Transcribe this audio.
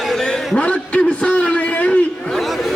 வழக்கு விசாரணையை.